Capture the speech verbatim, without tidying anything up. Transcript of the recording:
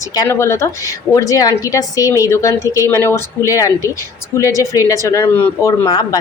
কেন বলো তো? ওর যে আন্টিটা সেম এই দোকান থেকেই, মানে ওর স্কুলের আন্টি, স্কুলের যে ফ্রেন্ড আছে ওনার, ওর মা।